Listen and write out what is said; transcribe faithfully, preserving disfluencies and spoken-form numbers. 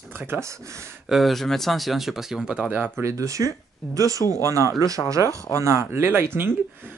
Très classe. Euh, je vais mettre ça en silencieux parce qu'ils vont pas tarder à appeler dessus. Dessous, on a le chargeur, on a les Lightning.